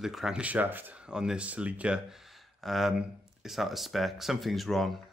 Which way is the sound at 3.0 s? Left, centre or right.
Centre.